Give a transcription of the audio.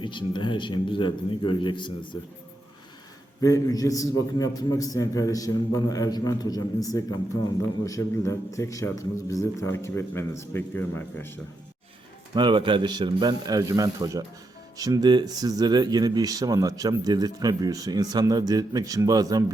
İçinde her şeyin düzeldiğini göreceksinizdir. Ve ücretsiz bakım yaptırmak isteyen kardeşlerim bana Ercüment Hocam Instagram kanalından ulaşabilirler. Tek şartımız bizi takip etmeniz. Bekliyorum arkadaşlar. Merhaba kardeşlerim, ben Ercüment Hoca. Şimdi sizlere yeni bir işlem anlatacağım. Delirtme büyüsü. İnsanları delirtmek için bazen